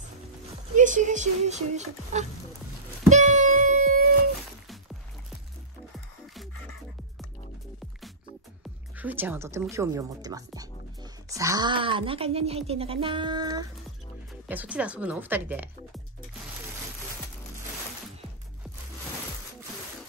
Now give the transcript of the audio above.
よいしょよいしょよいしょよいしょ。あ、でーん。ふーちゃんはとても興味を持ってますね。さあ、中に何入ってんのかな。いや、そっちで遊ぶの？二人で。